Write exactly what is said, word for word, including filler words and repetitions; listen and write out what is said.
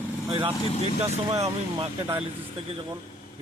ওই রাত্রি দেড়টার সময় আমি মাকে ডায়ালিসিস থেকে যখন।